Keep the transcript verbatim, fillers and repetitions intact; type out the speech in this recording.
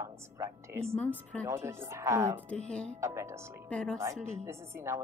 Monks practice We must in order to practice have order to have a better sleep. Better right? sleep. This is in our